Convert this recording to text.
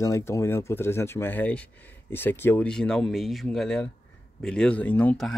Dizendo aí que estão vendendo por 300 mil reais. Esse aqui é original mesmo, galera. Beleza? E não tá.